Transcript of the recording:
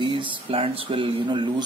These plants will, lose